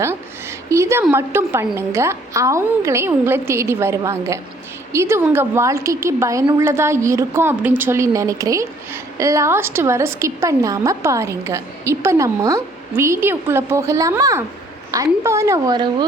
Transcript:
இதை மட்டும் பண்ணுங்க, அவங்களே உங்களை தேடி வருவாங்க. இது உங்கள் வாழ்க்கைக்கு பயனுள்ளதாக இருக்கும் அப்படின்னு சொல்லி நினைக்கிறேன். லாஸ்ட் வர ஸ்கிப் பண்ணாமல் பாருங்கள். இப்போ நம்ம வீடியோக்குள்ளே போகலாமா? அன்பான உறவு.